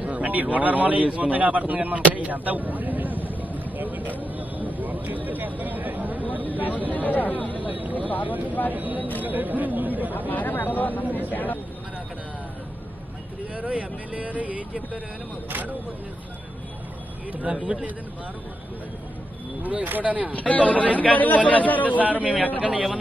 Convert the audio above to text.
అంటే ఈ రోడ్డు ధర్మాలు కొంత కాపాడుతుంది కానీ మనకి ఇదంతా. మరి అక్కడ మంత్రి గారు, ఎమ్మెల్యే గారు ఏం చెప్పారు కానీ మాకు బాగా వదిలేస్తున్నారండి. లేదని బాగా. కౌలు రైతు కాదు, సార్ మేము ఎక్కడికైనా ఏమన్నా.